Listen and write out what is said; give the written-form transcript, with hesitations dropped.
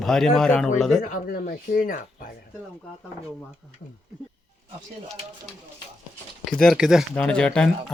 ഭാര്യമാരാണുള്ളത്. കിദർ കിദർ. ഇതാണ് ചേട്ടൻ.